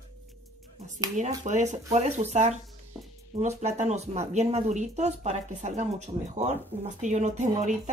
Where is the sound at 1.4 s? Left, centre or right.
Right.